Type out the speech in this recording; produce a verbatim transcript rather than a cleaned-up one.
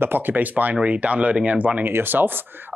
the PocketBase binary, downloading it and running it yourself.